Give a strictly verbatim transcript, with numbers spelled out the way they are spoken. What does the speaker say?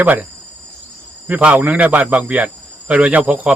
บัดนี้ มีพระองค์หนึงในบ้านบางเบียดเอิ้นว่าเจ้าพ่อคอม